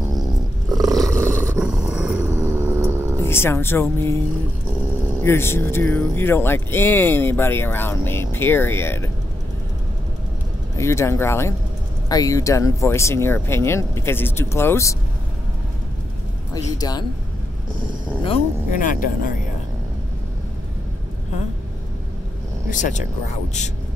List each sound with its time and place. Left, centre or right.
0.9 s a sound: centre
3.2 s speech: centre
5.2 s speech: centre
10.8 s speech: centre
16.5 s speech: centre
18.2 s speech: left
22.7 s speech: left